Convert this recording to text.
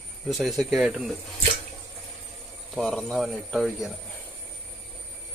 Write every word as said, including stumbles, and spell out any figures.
ഒരു സൈസൊക്കെ ആയിട്ടുണ്ട്. പറന്നവൻ ഇട്ട ഒഴിക്കാൻ.